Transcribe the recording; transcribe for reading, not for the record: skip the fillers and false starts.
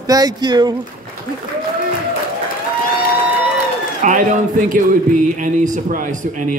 Thank you. I don't think it would be any surprise to any